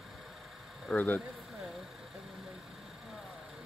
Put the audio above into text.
Or the.